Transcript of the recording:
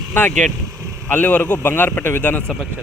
Gate ಅಲ್ಲಿವರೆಗೂ ಬಂಗಾರಪೇಟೆ ವಿಧಾನಸಭಾ ಕ್ಷೇತ್ರ.